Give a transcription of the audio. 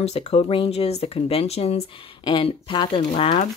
The code ranges, the conventions, and path and lab.